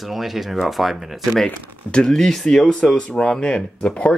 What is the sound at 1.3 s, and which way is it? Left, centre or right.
Speech, centre.